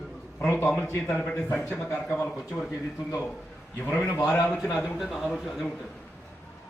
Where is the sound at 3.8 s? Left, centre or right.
Left.